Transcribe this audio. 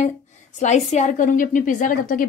Slice तैयार करूंगी अपनी पिज़्ज़ा का, जब तक ये।